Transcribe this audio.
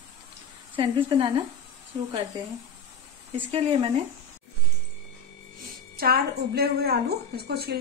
Sandwich बनाना शुरू करते हैं। इसके लिए मैंने 4 उबले हुए आलू, इसको छील।